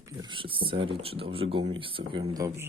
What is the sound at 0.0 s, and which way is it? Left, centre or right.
Speech, centre.